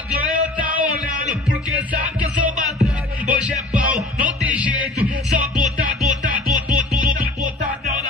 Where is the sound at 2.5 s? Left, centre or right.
Right.